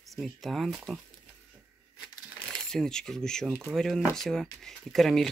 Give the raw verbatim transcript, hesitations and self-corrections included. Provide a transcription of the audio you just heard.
Сметанку. Сыночке сгущенку вареную взяла. И карамель.